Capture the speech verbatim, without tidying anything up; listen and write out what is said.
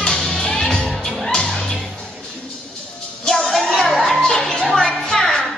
Yo, Vanilla, kick it one time.